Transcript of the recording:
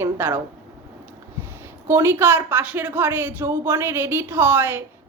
দাঁড়াও। কণিকার পাশের ঘরে যৌবনের এডিট হয়।